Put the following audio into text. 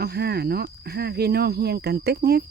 เอาห้าเนาะห้าพี่น้องเฮียงกันเต็กแงก